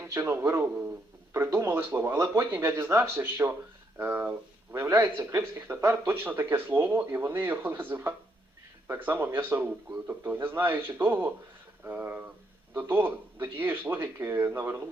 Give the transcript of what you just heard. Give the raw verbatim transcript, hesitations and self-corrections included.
Чином виру... придумали слово. Але потім я дізнався, що е, виявляється, кримських татар точно таке слово, і вони його називають так само м'ясорубкою. Тобто, не знаючи того, е, до того, до тієї ж логіки навернувся.